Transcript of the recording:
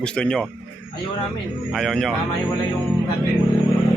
Gusto nyo? Ayaw namin. Ayaw nyo? Na maiwala yung San Remo sa Bulacan.